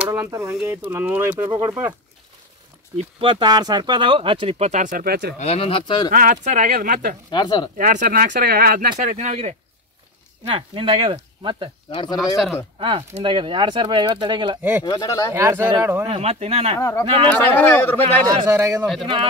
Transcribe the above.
ಕೊಡಲ್ಲ ಅಂತಾರಲ್ಲ, ಹಂಗೆ ಆಯ್ತು. ನಾನು 150 ರೂಪಾಯಿ ಕೊಡಪ್ಪ. 26,000 ರೂಪಾಯಿ ಅದಾವು, ಹಚ್ರಿ. 26,000 ರೂಪಾಯಿ ಹಚ್ರಿ. 10,000. ಹಾಂ, 10,000 ಆಗ್ಯದ. ಮತ್ತೆ 2,000. 2,000, 4,000, 14,000 ಐತಿ ಹೋಗಿರಿ. ಹಾಂ, ನಿಂದ ಆಗ್ಯದ. ಮತ್ತೆ 2,000. ಹಾಂ, ನಿಂದ ಆಗ್ಯದ. 2,000 ರೂಪಾಯಿ 50 ನಡೆಯಂಗಿಲ್ಲ. 2,000. ಮತ್ತೆ ಇನ್ನ 6,000 ಆಗ್ಯದ.